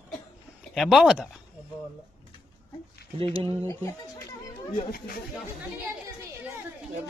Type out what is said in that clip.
ಹೆಬ್ಬಾವತ. ಇಲ್ಲಿ.